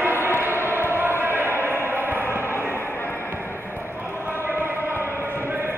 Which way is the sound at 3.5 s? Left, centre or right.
Right.